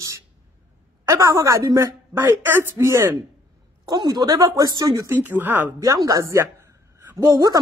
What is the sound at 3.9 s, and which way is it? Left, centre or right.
Speech, right.